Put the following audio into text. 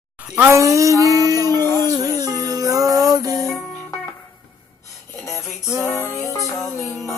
And every time you told me.